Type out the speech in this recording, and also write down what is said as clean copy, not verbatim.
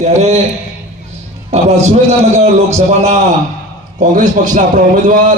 ત્યારે આપણા સુરેન્દ્રનગર લોકસભાના કોંગ્રેસ પક્ષના આપણા ઉમેદવાર.